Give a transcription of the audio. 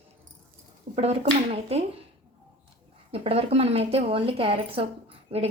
ఇప్పటివరకు మనమైతే only carrot soap విడిగా.